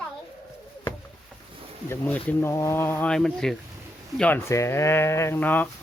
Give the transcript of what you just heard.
อยากมืดจังน้อยมันถึกย้อนแสงเนาะ